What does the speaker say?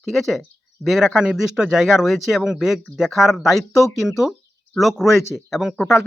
ঠিক আছে? ব্যাগ রাখার নির্দিষ্ট জায়গা রয়েছে এবং ব্যাগ দেখার দায়িত্বও কিন্তু লোক রয়েছে এবং টোটাল।